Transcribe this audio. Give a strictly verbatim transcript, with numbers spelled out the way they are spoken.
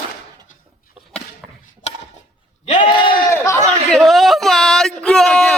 Oh my God!